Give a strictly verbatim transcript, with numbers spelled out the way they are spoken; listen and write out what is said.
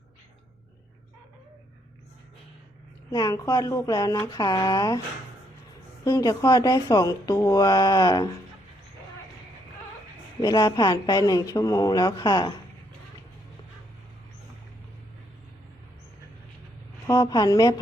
นางคลอดลูกแล้วนะคะ เพิ่งจะคลอดได้สองตัว เวลาผ่านไปหนึ่งชั่วโมงแล้วค่ะ พ่อพันธุ์แม่